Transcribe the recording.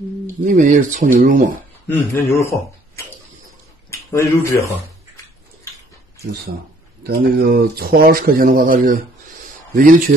里面也是炒牛肉嘛。嗯，那牛肉好，那肉质也好。就是，但那个炒20块钱的话，它是唯一的缺。